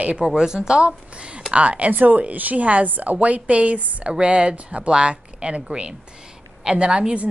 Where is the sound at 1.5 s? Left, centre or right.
Right.